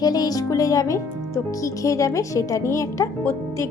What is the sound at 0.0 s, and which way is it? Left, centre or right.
A woman's voice, left.